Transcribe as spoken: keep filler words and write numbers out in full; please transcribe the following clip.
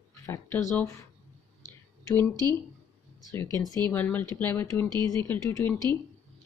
Factors of twenty. So you can say one multiplied by twenty is equal to twenty.